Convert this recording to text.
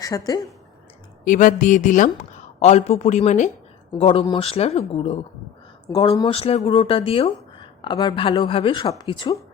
একসাথে। এবার দিয়ে দিলাম অল্প পরিমাণে গরম মশলার গুঁড়ো। গরম মশলার গুঁড়োটা দিয়েও আবার ভালোভাবে সব কিছু।